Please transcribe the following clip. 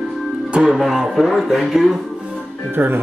Clear 104, thank you. Turn.